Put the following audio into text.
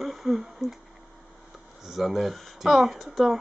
Zanetti. O, to.